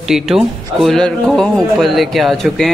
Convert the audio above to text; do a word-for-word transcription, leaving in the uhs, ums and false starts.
Titu cooler को ऊपर लेके आ चुके हैं।